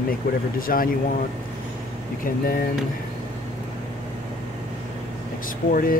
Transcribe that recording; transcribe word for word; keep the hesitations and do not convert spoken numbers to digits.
Make whatever design you want. You can then export it.